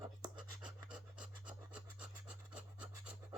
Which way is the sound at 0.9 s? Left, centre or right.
Centre.